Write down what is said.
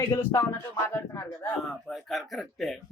గెలుస్తాం అన్నట్టు మాట్లాడుతున్నారు కదా. కరెక్టే.